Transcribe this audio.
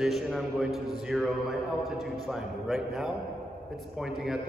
I'm going to zero my altitude finder. Right now, it's pointing at